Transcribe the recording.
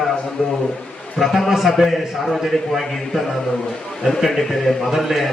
ಒಂದು ಪ್ರಥಮ ಸಭೆ ಸಾರ್ವಜನಿಕವಾಗಿ ಅಂತ ನಾನು ಅನ್ಕೊಂಡಿದ್ದೇನೆ. ಮೊದಲನೇ.